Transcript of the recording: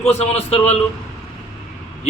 కోసం వస్తారు వాళ్ళు?